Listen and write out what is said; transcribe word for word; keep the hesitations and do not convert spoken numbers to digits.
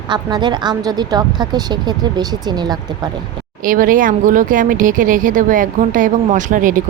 আপনাদের আম যদি টক থাকে সেক্ষেত্রে বেশি চিনি লাগতে পারে। এবারে এই আমগুলোকে আমি ঢেকে রেখে দেবো এক ঘন্টা এবং মশলা রেডি।